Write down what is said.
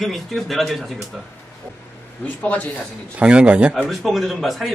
이 중에서 내가 제일 잘생겼다. 루시퍼가 제일 잘생겼지. 당연한 거 아니야? 아, 루시퍼 근데 좀 살이.